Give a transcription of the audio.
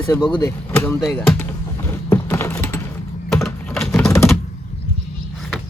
बघू दे जमतंय का.